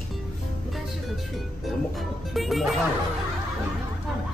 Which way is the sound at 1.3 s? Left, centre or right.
Centre.